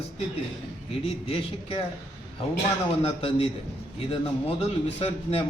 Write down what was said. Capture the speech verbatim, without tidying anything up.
ಸ್ಥಿತಿ ಇಡೀ ದೇಶಕ್ಕೆ ಅವಮಾನವನ್ನು ತಂದಿದೆ. ಇದನ್ನು ಮೊದಲು ವಿಸರ್ಜನೆ.